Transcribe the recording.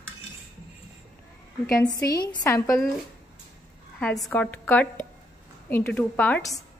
You can see sample has got cut into two parts.